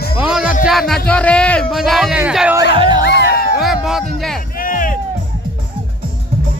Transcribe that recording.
बहुत अच्छा नाचो रे, मजा आ जाएगा। एंजॉय हो रहा है यहाँ पे। ओए, बहुत एंजॉय।